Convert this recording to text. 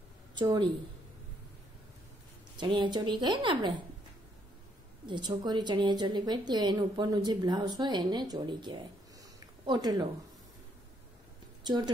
ચોળી, ચણિયા ચોળી કહીએ ને આપણે, જે છોકરી ચણિયા ચોળી પહેરતી હોય એનું ઉપરનું જે બ્લાઉઝ હોય એને ચોળી કહેવાય. ઓટલો, ચોટલો.